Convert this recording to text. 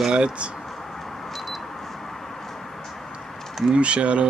Light, Moonshadow.